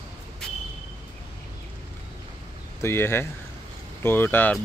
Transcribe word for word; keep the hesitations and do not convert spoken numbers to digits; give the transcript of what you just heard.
तो ये है टोयोटा।